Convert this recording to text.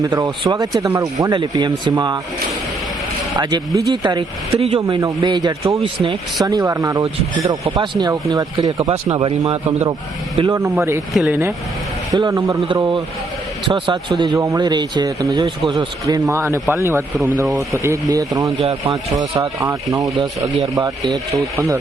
મિત્રો, સ્વાગત છે તમારું ગોંડલ એપીએમસીમાં. આજે બીજી તારીખ, ત્રીજો મહિનો 2024ને શનિવારના રોજ મિત્રો, કપાસની આવકની વાત કરીએ કપાસના ભારીમાં, તો મિત્રો, પિલો નંબર 1થી લઈને પિલો નંબર મિત્રો 6-7 સુધી જોવા મળી રહી છે. તમે જોઈ શકો છો સ્ક્રીનમાં. અને પાલની વાત કરું મિત્રો, તો 1, 2, 3, 4, 5, 6, 7, 8, 9, 10, 11, 12, 13, 14, 15.